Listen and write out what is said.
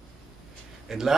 And